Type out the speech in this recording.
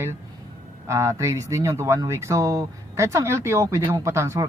3 days din yun to 1 week. So, kahit sa LTO, pwede ka magpa-transfer.